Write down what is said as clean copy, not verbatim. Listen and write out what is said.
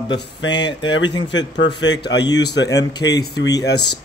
The fan, everything fit perfect. I used the MK3S.